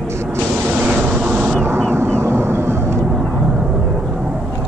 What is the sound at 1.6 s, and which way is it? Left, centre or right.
Vehicle, right.